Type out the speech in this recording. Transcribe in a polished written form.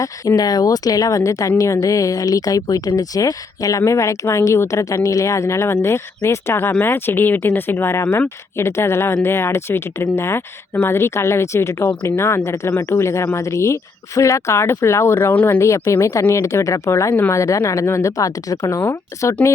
இந்த ஓஸ்லாம் வந்து தண்ணி வந்து லீக் ஆகி போயிட்டு இருந்துச்சு. எல்லாமே விலைக்கு வாங்கி ஊற்றுற தண்ணி இல்லையா, அதனால வந்து வேஸ்ட் ஆகாமல் செடியை விட்டு இந்த சைடு வராமல் எடுத்து அதெல்லாம் வந்து அடைச்சி விட்டுட்டு இருந்தேன். இந்த மாதிரி கல்லை வச்சு விட்டுட்டோம் அப்படின்னா அந்த இடத்துல மட்டும் விழுகிற மாதிரி ஃபுல்லாக காடு ஃபுல்லாக ஒரு ரவுண்டு வந்து எப்பயுமே தண்ணி எடுத்து விடுறப்போலாம் இந்த மாதிரி தான் நடந்து வந்து பார்த்துட்டு இருக்கணும். சொட்டு.